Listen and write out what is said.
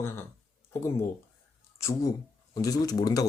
혹은 뭐 언제 죽을지 모른다고.